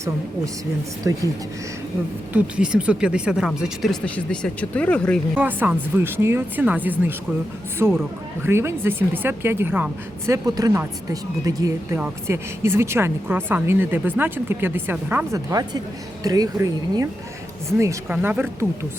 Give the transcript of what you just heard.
Ось він стоїть. Тут 850 грам за 464 гривні. Круасан з вишнею, ціна зі знижкою 40 гривень за 75 грам. Це по 13 буде діяти акція. І звичайний круасан, він іде без начинки, 50 грам за 23 гривні. Знижка на вертутус.